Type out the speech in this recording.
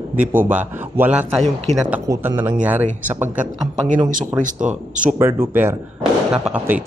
Di po ba? Wala tayong kinatakutan na nangyari sapagkat ang Panginoong Hesukristo, super duper, napaka-faithful.